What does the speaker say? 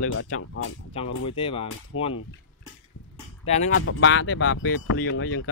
លើកអត់ចង់រួចទេបាទធ្ងន់តែអានឹងអត់ពិបាកទេបាទពេលភ្លៀងហើយយើង។